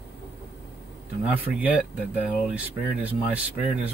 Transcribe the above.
Do not forget that the Holy Spirit is my spirit as